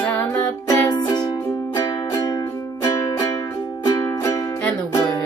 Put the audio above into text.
I'm the best and the worst.